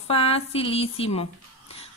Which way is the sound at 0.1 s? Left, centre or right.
Centre.